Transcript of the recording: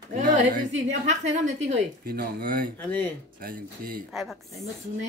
เออ เฮ็ดจังซี่นี่ เอาผักใส่น้ำในติเฮ้ย พี่น้องเอ้ย อันนี้ ใส่จังซี่ ใส่ผัก ใส่หมดซุแน